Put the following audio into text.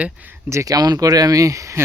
যে কেমন করে আমি।